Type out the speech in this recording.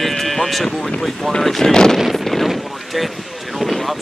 18 months ago we played Bonnyrigg 3-0 on 10. You know, we were